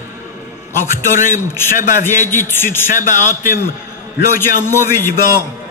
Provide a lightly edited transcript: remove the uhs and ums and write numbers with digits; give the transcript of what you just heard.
O którym trzeba wiedzieć, czy trzeba o tym ludziom mówić, bo